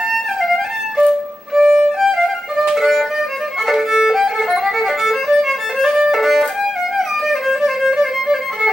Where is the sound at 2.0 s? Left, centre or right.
Centre.